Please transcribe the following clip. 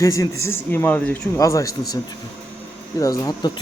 Kesintisiz imal edecek. Çünkü az açtın sen tüpü. Biraz da hatta.